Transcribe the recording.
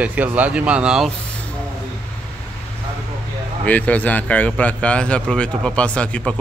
Aqui é lá de Manaus. Veio trazer uma carga pra cá, já aproveitou pra passar aqui pra